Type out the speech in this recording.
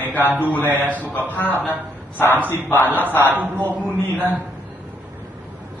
ในการดูแลสุขภาพนะ30 บาทรักษาทุกโรคนู่นนี่นั่น